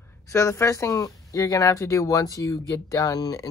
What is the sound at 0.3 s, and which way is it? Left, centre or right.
Speech, centre.